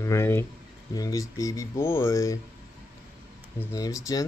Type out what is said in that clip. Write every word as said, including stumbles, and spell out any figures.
My youngest baby boy. His name's Jen.